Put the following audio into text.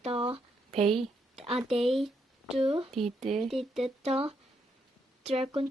The They 아, they do did did the dragon.